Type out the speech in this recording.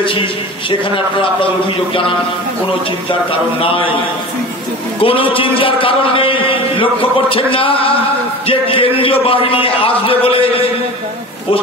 সেখানে আপনারা আপনাদের অভিযোগ জানান, কোনো চিন্তার কারণ নাই, কোনো চিন্তার কারণ নেই। লক্ষ্য করছেন না যে কেন্দ্রীয় বাহিনী আসবে বলে।